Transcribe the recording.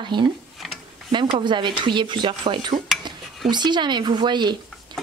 Farine, même quand vous avez touillé plusieurs fois et tout. Ou si jamais vous voyez